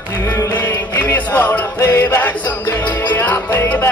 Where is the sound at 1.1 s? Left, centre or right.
Centre.